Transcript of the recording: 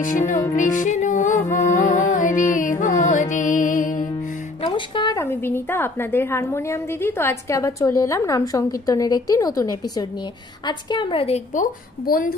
কৃষ্ণ কৃষ্ণ হরে হরে। নমস্কার, আমি বিনীতা, আপনাদের হারমোনিয়াম দিদি। তো আজকে আবার চলে এলাম নাম সংকীর্তনের একটি নতুন এপিসোড নিয়ে। আজকে আমরা দেখব বন্ধু।